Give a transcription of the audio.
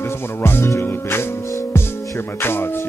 Just want to rock with you a little bit. Share my thoughts.